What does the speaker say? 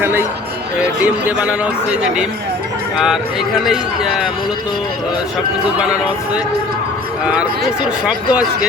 এখানেই ডিম দিয়ে বানানো হচ্ছে, এই যে ডিম। আর এখানেই মূলত সব কিছু বানানো হচ্ছে। আর প্রচুর শব্দ আজকে।